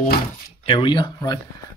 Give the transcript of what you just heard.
area, right?